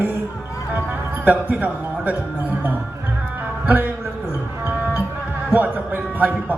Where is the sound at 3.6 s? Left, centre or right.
Right.